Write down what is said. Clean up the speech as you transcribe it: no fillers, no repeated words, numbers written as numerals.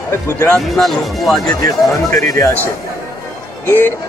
હવે ગુજરાતના લોકો આજે જે સહન કરી રહ્યા છે એ